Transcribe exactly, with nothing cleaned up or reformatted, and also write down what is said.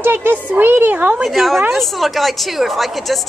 Take this sweetie home with you, You know, and right? this little guy too, if I could just